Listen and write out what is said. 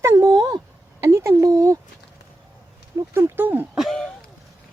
แตงโม อันนี้แตงโม ลูกตุ้มๆ